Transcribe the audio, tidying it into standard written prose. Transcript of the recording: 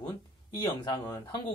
이 영상은 한국.